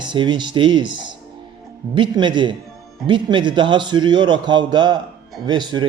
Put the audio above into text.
Sevinçteyiz. Bitmedi, bitmedi, daha sürüyor o kavga ve sürecek.